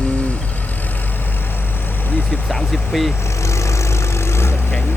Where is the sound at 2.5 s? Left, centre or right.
Centre.